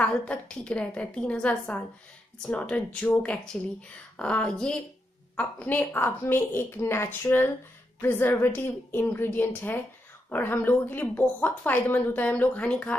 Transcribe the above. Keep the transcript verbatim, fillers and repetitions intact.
साल तक ठीक रहता है, तीन हज़ार साल। It's not a joke actually. ये अपने आप में एक natural preservative ingredient है और हम लोगों के लिए बहुत फ़ायदेमंद होता है। हम लोग हनी खा।